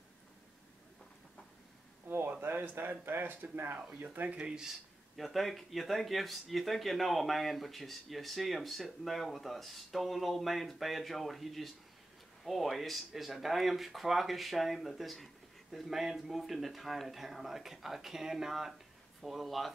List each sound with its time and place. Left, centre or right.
2.0 s a sound: right
2.4 s speech: right
4.4 s speech: centre
5.1 s speech: centre